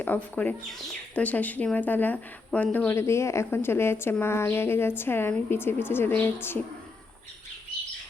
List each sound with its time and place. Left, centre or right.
0.1 s a woman's voice: left
2.9 s a woman's voice: left